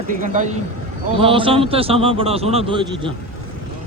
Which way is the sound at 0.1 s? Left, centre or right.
Right.